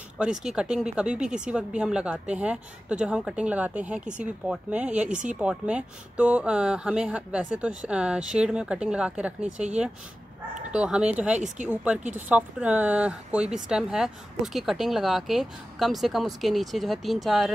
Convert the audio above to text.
और इसकी कटिंग भी कभी भी किसी वक्त भी हम लगाते हैं, तो जब हम कटिंग लगाते हैं किसी भी पॉट में या इसी पॉट में, तो हमें वैसे तो शेड में कटिंग लगा के रखनी चाहिए। तो हमें जो है इसकी ऊपर की जो सॉफ्ट कोई भी स्टेम है उसकी कटिंग लगा के कम से कम उसके नीचे जो है 3-4।